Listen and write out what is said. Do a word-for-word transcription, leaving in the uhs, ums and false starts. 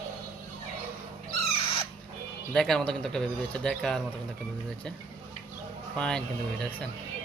দেখার মতো কিন্তু একটা বেবি রয়েছে, দেখার মতো কিন্তু একটা বেবি রয়েছে। ফাইন কিন্তু বেবি, দেখছেন?